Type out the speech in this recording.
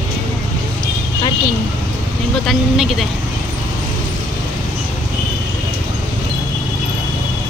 Parking ಹೆಂಗೋ ತಣ್ಣಗಿದೆ.